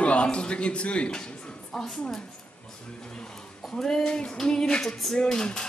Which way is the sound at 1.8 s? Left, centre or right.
Centre.